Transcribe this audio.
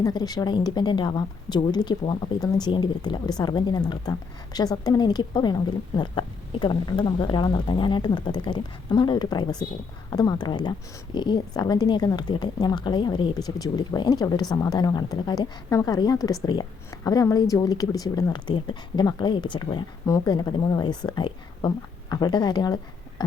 നിന്നൊക്കെ രക്ഷപ്പെടാൻ ഇൻഡിപെൻഡന്റ് ആവാം, ജോലിക്ക് പോകാം. അപ്പോൾ ഇതൊന്നും ചെയ്യേണ്ടി വരത്തില്ല. ഒരു സർവൻറ്റിനെ നിർത്താം. പക്ഷേ സത്യം പറഞ്ഞാൽ എനിക്കിപ്പോൾ വേണമെങ്കിലും നിർത്താം. ഇക്ക പറഞ്ഞിട്ടുണ്ട് നമുക്ക് ഒരാളെ നിർത്താം. ഞാനായിട്ട് നിർത്താത്ത കാര്യം നമ്മുടെ ഒരു പ്രൈവസി പോകും. അതുമാത്രമല്ല, ഈ സർവൻറ്റിനെയൊക്കെ നിർത്തിയിട്ട് ഞാൻ മക്കളെ അവരെ ഏൽപ്പിച്ചിട്ട് ജോലിക്ക് പോയാൽ എനിക്കവിടെ ഒരു സമാധാനവും കാണത്തില്ല. കാര്യം നമുക്കറിയാത്തൊരു സ്ത്രീയാണ്. അവരെ നമ്മൾ ഈ ജോലിക്ക് പിടിച്ച് ഇവിടെ നിർത്തിയിട്ട് എന്റെ മക്കളെ ഏൽപ്പിച്ചിട്ട് പോയാൽ, മോൾക്ക് തന്നെ 13 വയസ്സ് ആയി. അപ്പം അവളുടെ കാര്യങ്ങൾ.